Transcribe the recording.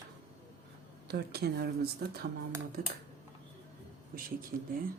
Dört kenarımızı da tamamladık. Bu şekilde.